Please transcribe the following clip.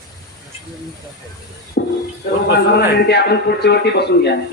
सर्व बांधवांना विनंती, आपण खुर्चीवरती बसून घ्या.